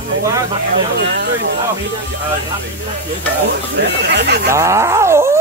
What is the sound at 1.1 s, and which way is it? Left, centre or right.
Speech, right.